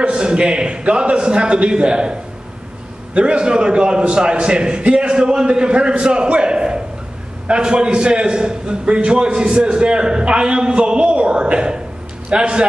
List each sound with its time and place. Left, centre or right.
0.0 s a man's voice: right
3.2 s a man's voice: right